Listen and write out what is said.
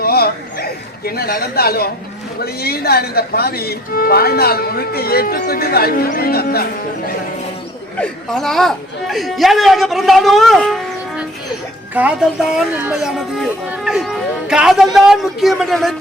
என்ன நடந்தாலும் உங்களையே நான் இந்த பாவி வாழ்நாள் முழுக்க ஏற்றுக்கொண்டு வாழ்கிறேன் அத்தா. ஆனா ஏழையாக பிறந்தாலும் காதல் தான் உண்மையானது, காதல் தான் முக்கியம் என்று.